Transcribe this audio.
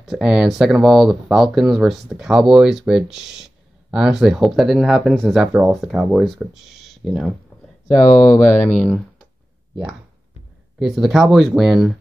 And second of all, the Falcons versus the Cowboys, which I honestly hope that didn't happen, since after all, it's the Cowboys, which, you know. So, but I mean, yeah. Okay, so the Cowboys win.